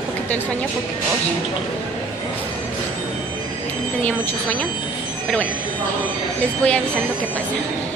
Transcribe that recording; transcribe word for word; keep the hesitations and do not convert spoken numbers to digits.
Un poquito el sueño porque oh, tenía mucho sueño. Pero bueno, les voy avisando qué pasa.